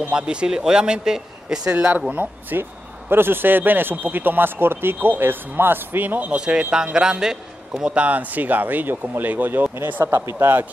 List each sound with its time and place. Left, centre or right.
0.1 s speech: centre
1.7 s speech: right
2.5 s speech: right
6.3 s speech: centre
7.8 s speech: right